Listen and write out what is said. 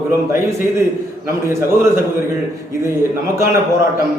தயவு செய்து நம்முடைய சகோதர சகோதரிகள், இது நமக்கான போராட்டம்.